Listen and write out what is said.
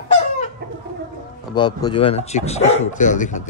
अब आपको जो है ना चिक्स की सूरत हाल दिखाते।